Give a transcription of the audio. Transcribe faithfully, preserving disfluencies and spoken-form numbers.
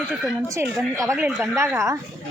ಮುಂಚೆ ಇಲ್ಲಿ ಬಂದು ಯಾವಾಗಲೂ ಇಲ್ಲಿ ಬಂದಾಗ.